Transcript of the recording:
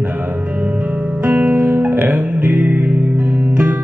Nàng. Em đi.